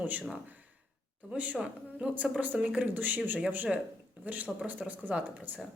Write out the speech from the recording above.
Тому що, ну, це просто мій крик душі вже, я вже вирішила просто розказати про це.